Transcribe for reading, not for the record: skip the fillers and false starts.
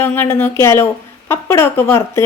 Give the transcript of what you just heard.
കണ്ടു നോക്കിയാലോ. പപ്പടമൊക്കെ വറുത്ത്.